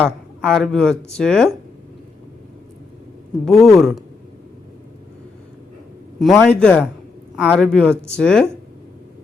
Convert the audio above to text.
আরবি হচ্ছে বুর। ময়দা আরবি হচ্ছে।